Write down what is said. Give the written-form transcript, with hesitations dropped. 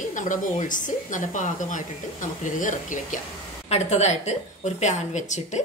നമ്മുടെ ബോൾസ് നല്ല പാകമായിട്ടുണ്ട്. നമുക്കിത് ഇറക്കി വെക്കാം. അടുത്തതായിട്ട് ഒരു പാൻ വെച്ചിട്ട്.